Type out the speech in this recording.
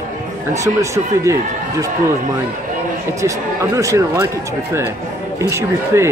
And some of the stuff he did just blows mine. It just, I've never seen it like it, to be fair. He should be paid.